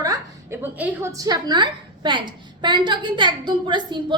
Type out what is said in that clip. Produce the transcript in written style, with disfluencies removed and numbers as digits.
এবং এই হচ্ছে আপনার প্যান্ট। প্যান্টটাও কিন্তু একদম পুরো সিম্পল।